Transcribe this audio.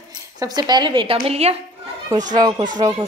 सबसे पहले बेटा मिल गया। खुश रहो, खुश रहो, खुश।